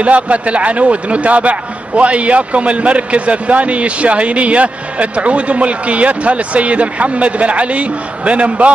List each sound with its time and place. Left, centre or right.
0.0 s a man's voice: right